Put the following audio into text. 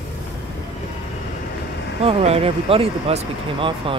All right, everybody, the bus we came off on